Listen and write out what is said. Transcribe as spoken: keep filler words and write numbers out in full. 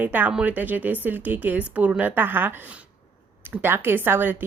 त्यामुळे त्याचे ते सिल्की केस पूर्णतः त्या केसावरती.